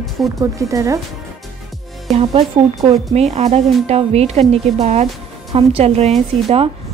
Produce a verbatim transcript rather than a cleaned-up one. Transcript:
Food court की तरफ। यहाँ पर फूड कोर्ट में आधा घंटा वेट करने के बाद हम चल रहे हैं सीधा।